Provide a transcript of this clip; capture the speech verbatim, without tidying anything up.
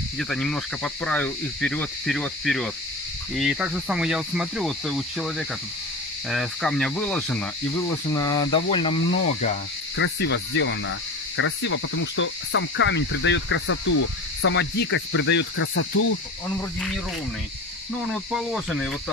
Где-то немножко подправил и вперед, вперед, вперед. И так же самое я вот смотрю, вот у человека тут э, с камня выложено, и выложено довольно много. Красиво сделано. Красиво, потому что сам камень придает красоту, сама дикость придает красоту. Он вроде неровный, но он вот положенный вот так.